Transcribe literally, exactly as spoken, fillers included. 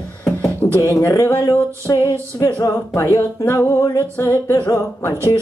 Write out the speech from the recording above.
День революции свежо, поет на улице пежо, мальчишка.